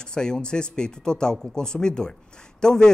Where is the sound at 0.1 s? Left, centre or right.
Centre.